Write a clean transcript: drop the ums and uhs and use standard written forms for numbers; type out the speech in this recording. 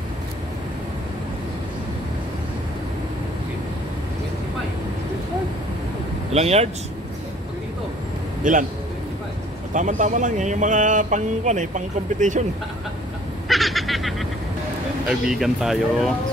Ilang yards? Ilan? Tama-tama lang yan, yung mga pang competition. Kaibigan tayo.